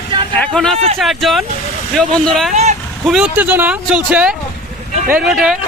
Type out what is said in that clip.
এখন আছে চারজন। প্রিয় বন্ধুরা, খুবই উত্তেজনা চলছে এই রোডে।